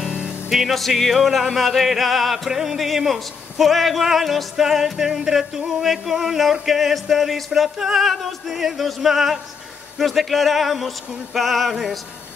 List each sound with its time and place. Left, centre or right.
0.0 s music: right
0.5 s music: centre